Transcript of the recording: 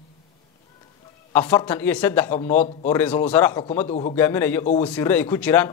43 xubnood oo ra-iisul wasaaraha xukuumadda uu hogaaminayo oo wasiirro ay ku jiraan.